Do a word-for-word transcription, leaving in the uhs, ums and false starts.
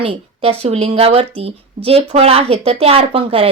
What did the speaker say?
आणि त्या शिवलिंगावरती जे फळ आहे तर ते अर्पण करायचे.